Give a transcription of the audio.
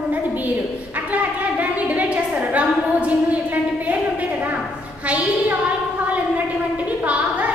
ఉన్నది బీరు. అట్లా అట్లా దాన్ని డివైడ్ చేస్తారు. రమ్ము, జిన్ను ఇట్లాంటి పేర్లు ఉంటాయి కదా. హైలీ ఆల్కహాల్ ఉన్నటువంటివి బాగా.